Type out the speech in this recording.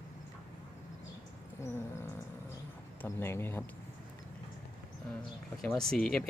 ตำแหน่งนี้ครับ เขาเขียนว่า CFF.